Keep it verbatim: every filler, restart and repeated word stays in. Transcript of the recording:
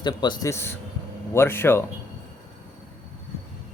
ते पस्तीस वर्ष.